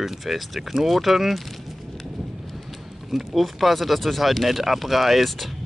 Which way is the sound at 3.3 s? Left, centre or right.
Centre.